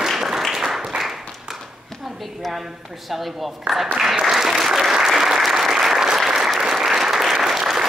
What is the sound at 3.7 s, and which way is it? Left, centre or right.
Speech, centre.